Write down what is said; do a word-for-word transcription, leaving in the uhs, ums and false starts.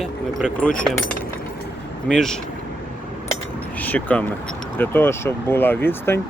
Ми прикручуємо між щеками для того, щоб була відстань.